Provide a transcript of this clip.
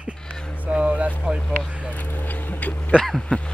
So that's probably both of them.